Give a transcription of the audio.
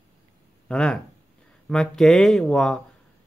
No na. Mas kev uas.